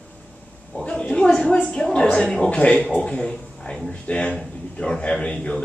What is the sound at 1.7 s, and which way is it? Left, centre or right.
A woman's voice, centre.